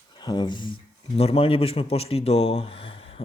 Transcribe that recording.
Normalnie byśmy poszli do